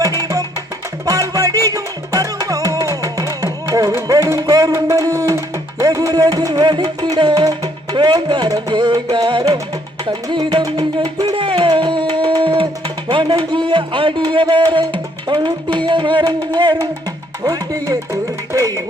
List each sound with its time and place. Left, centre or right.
0.2 s music: right
10.1 s music: right
13.1 s speech: right
15.9 s music: right
16.2 s music: right
17.4 s music: right